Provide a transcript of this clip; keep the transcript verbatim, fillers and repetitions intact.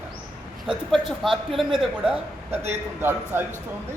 ప్రతిపక్ష పార్టీల మీద కూడా పెద్ద ఎత్తున దాడులు సాగిస్తూ ఉంది.